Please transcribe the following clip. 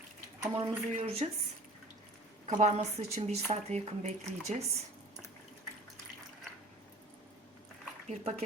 Hamurumuzu yoğuracağız. Kabarması için 1 saate yakın bekleyeceğiz. Bir paket.